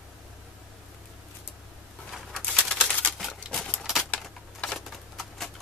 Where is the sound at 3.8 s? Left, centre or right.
Centre.